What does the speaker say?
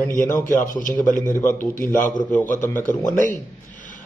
ये ना हो कि आप सोचेंगे पहले मेरे पास 2-3 लाख रुपए होगा तब मैं करूंगा, नहीं।